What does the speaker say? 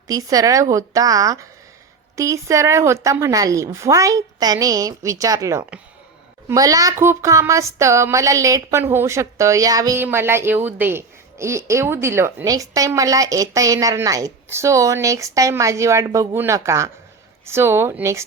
ती सरळ होता म्हणाली. "व्हाय?" त्याने विचारलं. मला खूप काम असतं. मला लेट पण होऊ शकतं. यावेळी मला येऊ दिलं. नेक्स्ट टाइम मला येता येणार नाही. So next time माझी वाट बघू नका. So next.